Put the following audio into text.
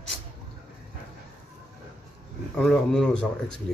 Am loo xam mënoo sax expliquer.